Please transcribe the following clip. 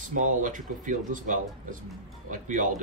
Small electrical fields as well, as like we all do.